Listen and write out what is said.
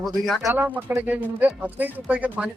ಯಾಕೆಲ್ಲ ಮಕ್ಕಳಿಗೆ ಏನಿದೆ 15 ರೂಪಾಯಿಗೆ ಪಾನಿ.